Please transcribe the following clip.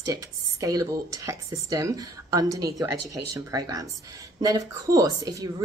Scalable tech system underneath your education programs. And then, of course, if you